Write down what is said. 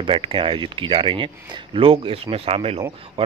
बैठकें आयोजित की जा रही हैं, लोग इसमें शामिल हों और।